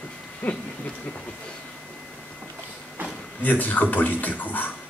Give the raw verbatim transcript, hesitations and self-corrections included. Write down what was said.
Nie tylko polityków.